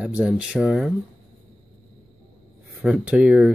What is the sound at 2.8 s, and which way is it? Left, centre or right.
Speech, centre.